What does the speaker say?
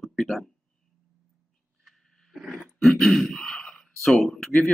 Could be done. So to give you